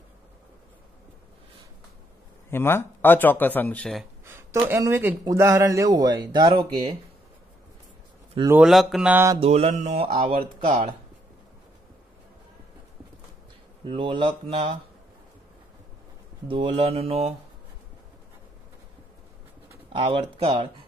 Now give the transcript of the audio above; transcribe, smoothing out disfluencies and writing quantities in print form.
એમાં અચોક્કસ અંક છે. તો એનું એક ઉદાહરણ લેવું હોય, ધારો કે લોલકના દોલનનો આવર્તકાળ, લોલકના દોલનનો આવર્તકાળ.